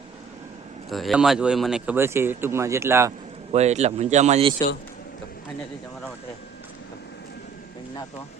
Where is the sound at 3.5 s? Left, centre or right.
Right.